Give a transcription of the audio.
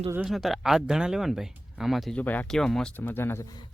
તો જોશ ને તારે આ જ ધાણા લેવાના ભાઈ. આમાંથી જો ભાઈ, આ કેવા મસ્ત મજાના છે.